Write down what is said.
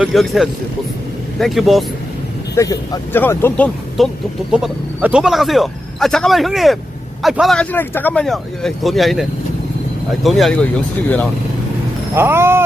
여기 세워주세요, 보스. Thank you, boss. Thank you. 아, 잠깐만, 돈 받아. 아, 돈 받아가세요. 아, 잠깐만, 형님. 아, 받아가시라, 잠깐만요. 예, 돈이 아니네. 아, 돈이 아니고 영수증이 왜 나와. 아.